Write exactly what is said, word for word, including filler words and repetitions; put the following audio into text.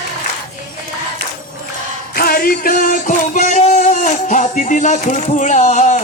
खारीक खोबर हाती दिला खुळखुळा.